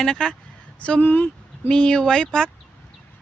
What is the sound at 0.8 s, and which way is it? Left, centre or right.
Speech, left.